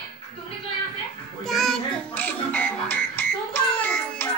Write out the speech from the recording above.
तुम निकलो यहाँ से। तुमको।